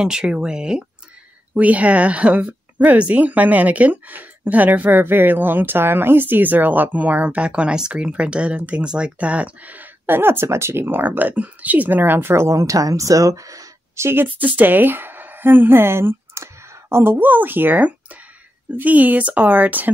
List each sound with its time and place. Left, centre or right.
0.0 s speech: centre; by 14.0 s right
14.0 s a woman's voice: right